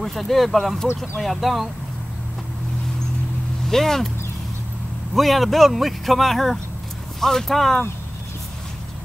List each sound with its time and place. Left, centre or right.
0.0 s speech: centre
3.6 s speech: centre
5.1 s speech: centre